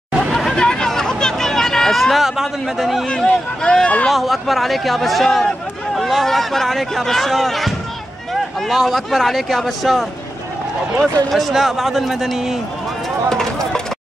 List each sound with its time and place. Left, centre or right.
0.2 s chatter: centre
3.3 s speech: centre
4.1 s speech: centre
11.3 s speech: centre
13.3 s a sound: centre